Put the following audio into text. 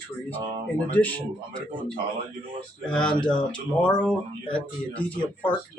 In addition to India. And tomorrow at the Aditya Park.